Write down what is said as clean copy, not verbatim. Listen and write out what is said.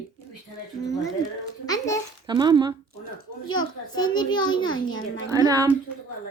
Üç tane çocuk var. Beraber oturmuşlar. Anne. Tamam mı? Yok, seninle bir oyun oynayalım anne. Anam. Çocuklarla.